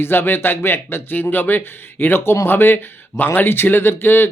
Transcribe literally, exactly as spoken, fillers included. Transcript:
রিজার্ভে থাকবে, একটা চেঞ্জ হবে। এরকমভাবে বাঙালি ছেলেদেরকে।